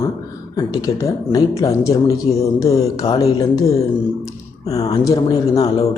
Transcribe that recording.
Ticket. நைட்டில் 5:30 மணிக்கு, இது வந்து காலையிலேருந்து 5:30 மணி வரைக்கும் தான் அலௌடு.